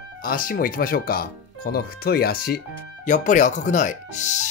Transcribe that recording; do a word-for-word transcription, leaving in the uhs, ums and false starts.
足も行きましょうか。この太い足。やっぱり赤くない。